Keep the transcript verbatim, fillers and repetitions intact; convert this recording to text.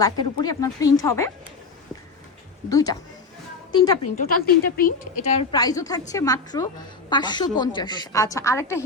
ব্ল্যাকের উপরই আপনার প্রিন্ট হবে দুইটা তিনটা প্রিন্ট, টোটাল তিনটা প্রিন্ট। এটার প্রাইসও থাকছে মাত্র পাঁচশো পঞ্চাশ। আচ্ছা, আরেকটা।